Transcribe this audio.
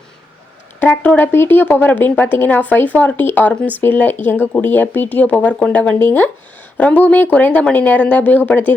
டிராக்டரோட PTO power அப்படின்னு பார்த்தீங்கன்னா 540 ஆர்பிஎம் ஸ்பீடில் இயங்கக்கூடிய பிடிஓ பவர் கொண்ட வண்டிங்க. ரொம்பவுமே குறைந்த மணி நேரம் தான் உபயோகப்படுத்தி.